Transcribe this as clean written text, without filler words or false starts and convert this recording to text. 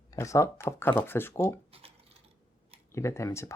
그래서 top 카드 없애주고 1의 데미지.